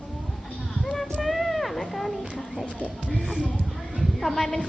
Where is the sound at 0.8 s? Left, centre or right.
Centre.